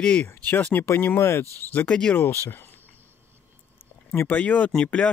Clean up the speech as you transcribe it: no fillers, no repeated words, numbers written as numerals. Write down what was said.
Сейчас не понимает, закодировался. Не поет, не пляшет.